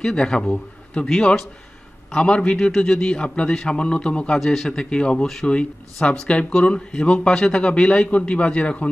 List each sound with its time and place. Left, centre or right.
0.0 s speech: centre
4.4 s a man's voice: centre
4.6 s speech: centre